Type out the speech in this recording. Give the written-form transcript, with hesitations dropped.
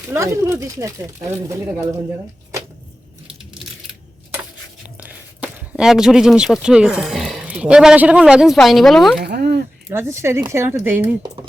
লজেনগুলো this না। এক ঝুড়ি জিনিসপত্র হয়ে গেছে। এবারে সেরকম লজেন্স পাইনি বলো মা। লজেন্সটা এদিক সেরকম একটা দেয়নি।